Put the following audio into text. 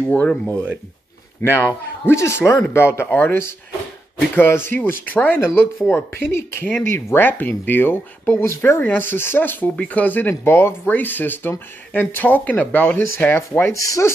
Word of Mud. Now, we just learned about the artist because he was trying to look for a penny candy rapping deal, but was very unsuccessful because it involved racism and talking about his half-white sister.